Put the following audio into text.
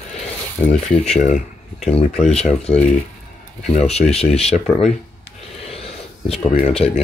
In the future, can we please have the MLCC separately? It's probably going to take me